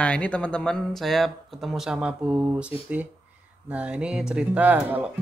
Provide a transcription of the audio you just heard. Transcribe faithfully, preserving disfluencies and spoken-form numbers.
Nah, ini teman-teman, saya ketemu sama Bu Siti. Nah, ini cerita kalau